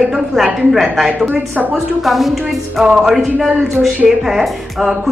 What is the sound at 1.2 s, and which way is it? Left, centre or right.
Speech, right.